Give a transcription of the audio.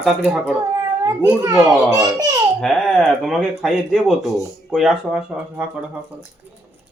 তাড়াতাড়ি হা করো। Good boy. হ্যাঁ, তোমাকে খাইয়ে দেবো তো। কই, আসো আসো আসো, হা করো, হা করো।